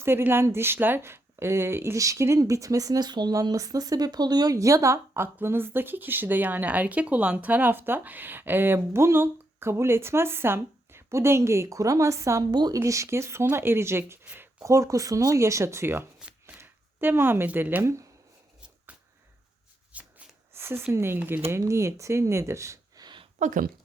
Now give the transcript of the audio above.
Gösterilen dişler ilişkinin bitmesine, sonlanmasına sebep oluyor ya da aklınızdaki kişi de, yani erkek olan tarafta bunu kabul etmezsem, bu dengeyi kuramazsam bu ilişki sona erecek korkusunu yaşatıyor. Devam edelim. Sizinle ilgili niyeti nedir? Bakın.